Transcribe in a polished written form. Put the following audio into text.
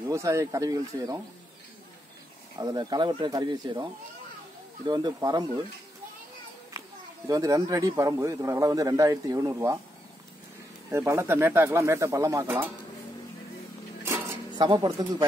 விவசாய கருவிகள் செய்கிறோம். அதில் களை வெட்டுற கருவி செய்கிறோம். இது வந்து பரம்பு. இது வந்து 2.5 அடி பரம்பு. இதோட விலை வந்து 2700 ரூபா. இது பள்ளத்தை மேட்டாக்கலாம், மேட்டை பள்ளமாக்கலாம், சமப்படுத்துறதுக்கு.